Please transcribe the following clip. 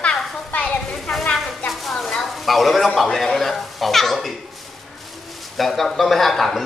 เป่าเข้าไปแล้วมันข้างล่างมันจะพองแล้ว เป่าแล้วไม่ต้องเป่าแรงแล้วนะ เป่าปกติ แต่ต้องไม่ให้อากาศมัน